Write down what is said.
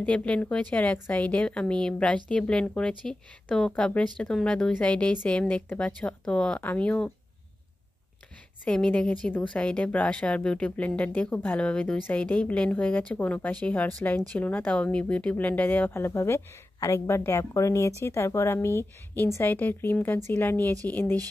দিয়ে ব্লেন্ড করেছি আর এক সাইডে আমি ব্রাশ দিয়ে ব্লেন্ড করেছি। তো কাভারেজটা তোমরা দুই সাইডেই সেম দেখতে পাচ্ছ। তো আমিও সেমই দেখেছি, দু সাইডে ব্রাশ আর বিউটি ব্লেন্ডার দিয়ে খুব ভালোভাবে দুই সাইডেই ব্লেন্ড হয়ে গেছে, কোনো পাশেই হার্স লাইন ছিল না। তাও আমি বিউটি ব্লেন্ডার দিয়ে ভালোভাবে আরেকবার ড্যাব করে নিয়েছি। তারপর আমি ইনসাইটের ক্রিম কনসিলার নিয়েছি ইন the.